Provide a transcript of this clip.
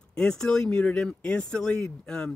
Instantly muted him, instantly